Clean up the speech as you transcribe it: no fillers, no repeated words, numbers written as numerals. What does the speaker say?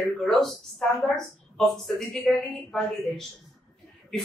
Rigorous standards of statistically validation.